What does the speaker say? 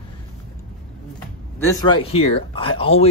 This right here, I always